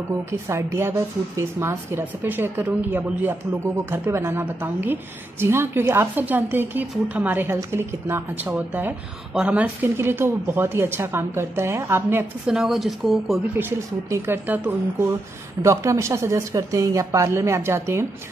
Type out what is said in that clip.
लोगों के साथ DIY fruit face mask की रेसिपी शेयर करूंगी या बोलिए आप लोगों को घर पे बनाना बताऊंगी। जी हाँ, क्योंकि आप सब जानते हैं कि फ्रूट हमारे हेल्थ के लिए कितना अच्छा होता है और हमारे स्किन के लिए तो वो बहुत ही अच्छा काम करता है। आपने अक्सर सुना होगा जिसको कोई भी फेशियल सूट नहीं करता तो उनको डॉक्टर हमेशा सजेस्ट करते हैं या पार्लर में आप जाते हैं।